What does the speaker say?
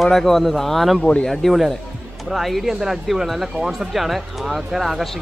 അവിടെയൊക്കെ വന്ന് സാധനം പൊളി, അടിപൊളിയാണ്. ഇവരുടെ ഐഡിയ എന്തായാലും അടിപൊളിയാണ്, നല്ല കോൺസെപ്റ്റാണ്, ആൾക്കാരെ ആകർഷിക്കും.